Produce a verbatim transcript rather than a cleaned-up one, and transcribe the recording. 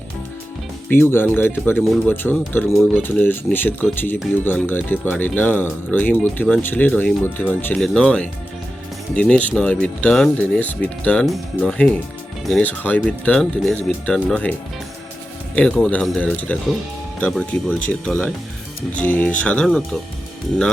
পিউ গান গাইতে পারে মূল বচন, তার মূল বচনের নিষেধ করছি যে পিউ গান গাইতে পারে না। রহিম বুদ্ধিমান ছেলে, রহিম বুদ্ধিমান ছেলে নয়। দীনেশ নয় বিদ্বান, দীনেশ বিদ্বান নহে। দীনেশ হয় বিদ্বান, দীনেশ বিদ্বান নহে। এরকম উদাহরণ দেওয়া রয়েছে দেখো। তারপর কি বলছে তলায়, যে সাধারণত না।